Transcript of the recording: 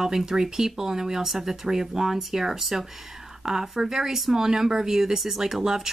Involving three people, and then we also have the Three of Wands here. So for a very small number of you, this is like a love